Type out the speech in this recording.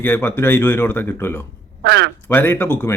10 രൂപ 20 രൂപ കൊടുത്താൽ കിട്ടുമല്ലോ. വരയിട്ട ബുക്ക്.